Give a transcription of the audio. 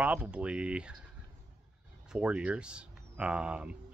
Probably 4 years.